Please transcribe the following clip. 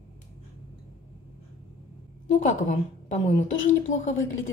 Ну как вам? По-моему, тоже неплохо выглядит.